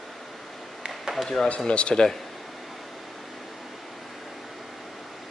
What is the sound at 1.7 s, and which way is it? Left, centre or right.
Speech, left.